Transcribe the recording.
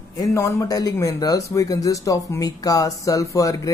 In non-metallic minerals, we consist of mica, sulfur,